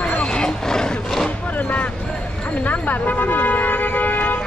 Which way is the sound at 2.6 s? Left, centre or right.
Left.